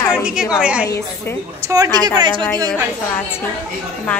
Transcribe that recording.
দিকে করে ভাই এসছে, ছোট দিকে করে, আছে মা।